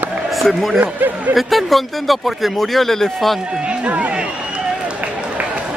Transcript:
Se murió. Están contentos porque murió el elefante.